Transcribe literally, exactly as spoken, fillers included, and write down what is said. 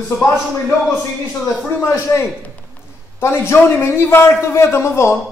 Së bashku me Logosin ishte dhe Fryma e Shenjtë. Tani Gjoni me një varg të vetëm më vonë.